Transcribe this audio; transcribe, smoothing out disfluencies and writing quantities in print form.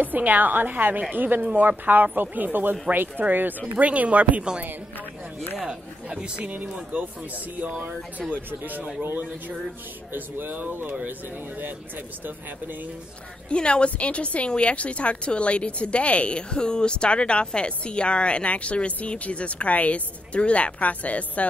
Missing out on having even more powerful people with breakthroughs, bringing more people in. Yeah. Have you seen anyone go from CR to a traditional role in the church as well, or is any of that type of stuff happening? You know, what's interesting, we actually talked to a lady today who started off at CR and actually received Jesus Christ through that process. So